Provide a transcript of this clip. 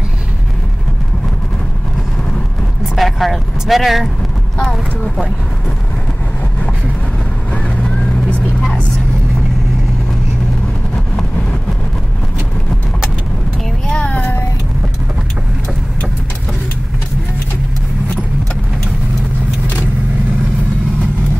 It's better car. It's better. Oh, look at the little boy. We speed past. Here we are.